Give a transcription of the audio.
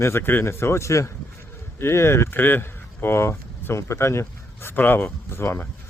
Не закриє на це очі і відкриє по цьому питанню справу з вами.